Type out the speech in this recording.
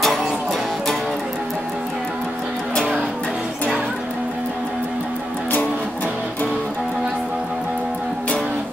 (no speech)